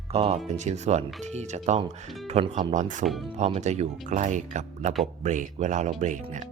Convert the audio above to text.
ก็เป็นชิ้นส่วนที่จะต้องทนความร้อนสูง เพราะมันจะอยู่ใกล้กับระบบเบรก เวลาเราเบรกเนี่ย